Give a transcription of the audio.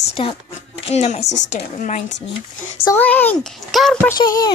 Up. And then my sister reminds me, Solang, gotta brush your hair.